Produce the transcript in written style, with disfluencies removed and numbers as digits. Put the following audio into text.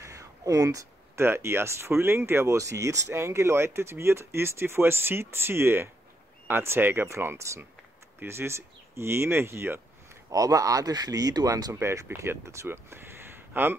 Und der Erstfrühling, der was jetzt eingeläutet wird, ist die Forsythie, ein Zeigerpflanzen. Das ist jene hier. Aber auch der Schlehdorn zum Beispiel gehört dazu.